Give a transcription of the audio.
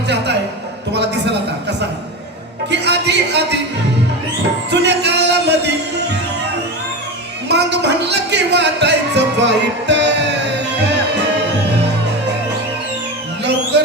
आता आहे, तुम्हाला दिसेल आता कसा आहे की आधी आधी जुन्या काळामध्ये मांग म्हणलं की वाटायचं वाईट. लवकर.